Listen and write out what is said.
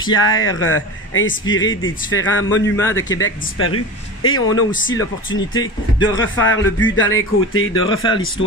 Pierres inspirées des différents monuments de Québec disparus. Et on a aussi l'opportunité de refaire le but d'Alain Côté, de refaire l'histoire.